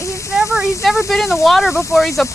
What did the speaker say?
He's never been in the water before. He's a